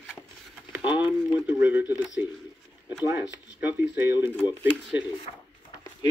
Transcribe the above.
On went the river to the sea. At last, Scuffy sailed into a big city.